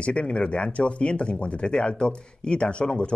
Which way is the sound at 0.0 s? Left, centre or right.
Left.